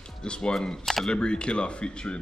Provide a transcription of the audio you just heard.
This one, Celebrity Killer featuring